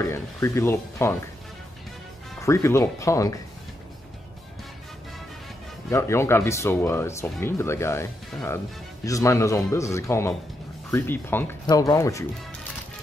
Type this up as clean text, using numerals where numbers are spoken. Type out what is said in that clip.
Creepy little punk. Creepy little punk? You don't gotta be so mean to the guy. God. He's just minding his own business. You call him a creepy punk? What the hell's wrong with you?